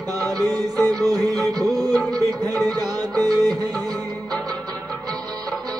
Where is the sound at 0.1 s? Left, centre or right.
Right.